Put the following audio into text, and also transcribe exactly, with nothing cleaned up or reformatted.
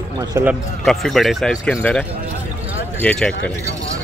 माशाल्लाह काफ़ी बड़े साइज़ के अंदर है, ये चेक करें।